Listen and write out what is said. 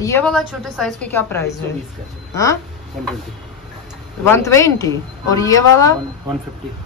ये वाला छोटे साइज के क्या प्राइस है? हाँ? 120। और ये वाला? 150।